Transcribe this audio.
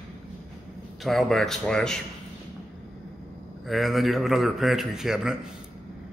Tile backsplash. And then you have another pantry cabinet.